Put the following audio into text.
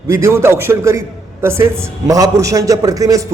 विधिवत औक्षण करीत तसेच महापुरुषांच्या प्रतिमेस.